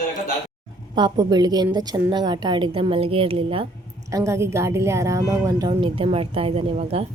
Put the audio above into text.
ಪಾಪು ಬೆಳಗ್ಗೆಯಿಂದ ಚೆನ್ನಾಗಿ ಆಟ ಆಡಿದ್ದ, ಮಲಗೇ ಇರಲಿಲ್ಲ. ಹಂಗಾಗಿ ಗಾಡೀಲಿ ಆರಾಮಾಗಿ ಒಂದು ರೌಂಡ್ ನಿದ್ದೆ ಮಾಡ್ತಾ ಇದ್ದಾನೆ ಇವಾಗ.